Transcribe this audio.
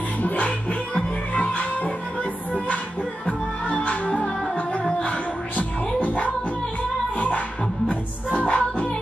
देख ले बस एक बार। चैन खो गया है, कुछ तो हो गया।